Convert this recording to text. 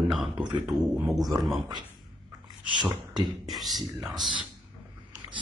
Naxan to fe to wo ma gouvernement kui. Sortez du silence.